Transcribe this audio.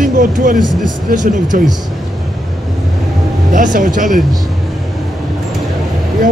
Single tourist destination of choice. That's our challenge. We are